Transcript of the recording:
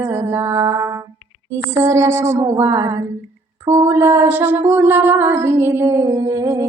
तिसऱ्या सोमवारी फूल शंभूला वाहिले.